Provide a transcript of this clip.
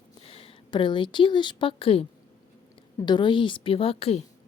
Прилетіли шпаки, дорогі співаки.